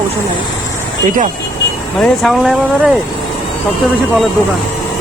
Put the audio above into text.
অবশ্য নাই। এটা মানে ছাগলনাইয়া বাজারে সবচেয়ে বেশি ফলের দোকান।